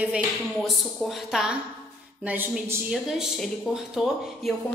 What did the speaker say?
Levei pro moço cortar nas medidas, ele cortou e eu